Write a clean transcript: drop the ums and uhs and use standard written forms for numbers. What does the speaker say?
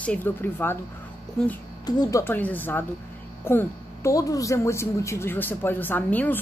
Servidor privado com tudo atualizado, com todos os emotes embutidos você pode usar, menos